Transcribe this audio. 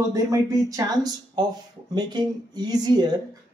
So there might be chance of making easier.